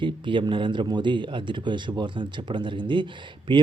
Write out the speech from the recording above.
PM Narendra Modi అదిరిపోయే శుభవార్త చెప్పడం జరిగింది.